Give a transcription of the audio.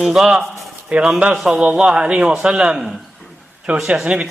Peyğəmbər sallallahu aleyhi və səlləm tövsiyəsini.